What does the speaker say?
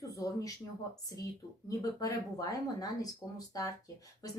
Зовнішнього світу, ніби перебуваємо на низькому старті. Ви